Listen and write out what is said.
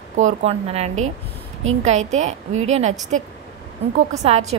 కోరుకుంటున్నానండి. ఇంకైతే వీడియో నచ్చితే ఇంకొకసారి.